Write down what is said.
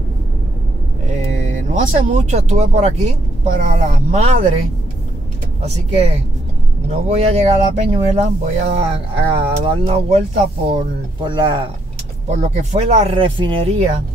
No hace mucho estuve por aquí para las madres, así que no voy a llegar a Peñuelas, voy a dar una vuelta por lo que fue la refinería.